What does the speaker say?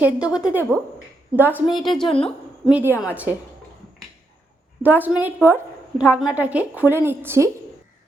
সেদ্ধ হতে দেব 10 মিনিটের জন্য মিডিয়াম আছে। 10 মিনিট পর ঢাকনাটাকে খুলে নিচ্ছি।